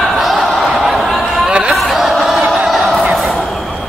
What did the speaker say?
อะไรนะ